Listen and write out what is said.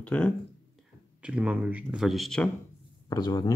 Czyli mamy już 20. Bardzo ładnie.